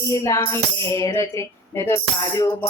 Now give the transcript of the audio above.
લીલા લેર છે. મેં તો સાજુ.